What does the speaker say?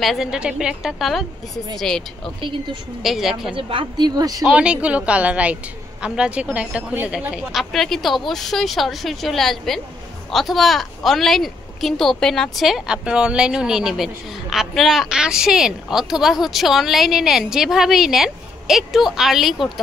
Magenta টাইপের একটা colour, this is red. Okay, কিন্তু সুন্দর। এই দেখেন বাদ দিব আসলে। অনেকগুলো কালার, রাইট। আমরা যে কোনো একটা খুলে দেখাই। আপনারা কিন্তু অবশ্যই সরাসরি চলে আসবেন, অথবা অনলাইন কিন্তু ওপেন আছে, আপনারা অনলাইনেও নিয়ে নেবেন। আপনারা আসেন অথবা হচ্ছে অনলাইনে নেন, যেভাবেই নেন একটু আর্লি করতে।